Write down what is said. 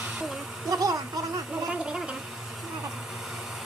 Ira pre ba, ba na. Mo kan di pre ma kana.